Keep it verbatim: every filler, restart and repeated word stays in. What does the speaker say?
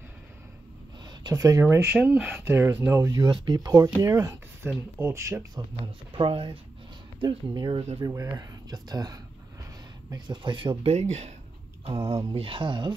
configuration. There's no U S B port here. This is an old ship, so it's not a surprise. There's mirrors everywhere just to make this place feel big. Um, we have